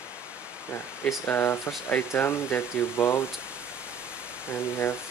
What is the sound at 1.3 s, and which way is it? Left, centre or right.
Speech, left.